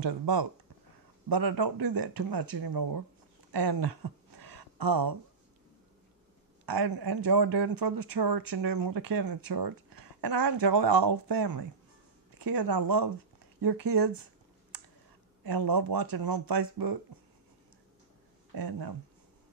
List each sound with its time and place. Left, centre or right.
0.0 s speech: right
3.5 s a sound: right
6.6 s speech: right
13.6 s a sound: right
15.4 s speech: right
18.5 s speech: right